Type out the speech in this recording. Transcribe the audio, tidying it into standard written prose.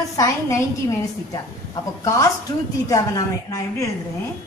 Sin 90 minus theta. அப்போ cos 2 தீட்டாவை நான் எப்படி எழுதுறேன்?